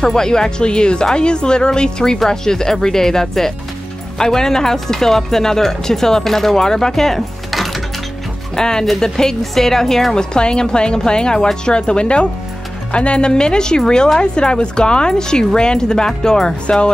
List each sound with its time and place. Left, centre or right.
0.0 s speech: centre
8.5 s speech: centre
10.3 s speech: left